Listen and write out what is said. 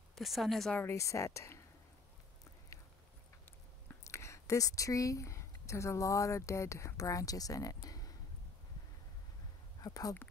The sun has already set. This tree, there's a lot of dead branches in it.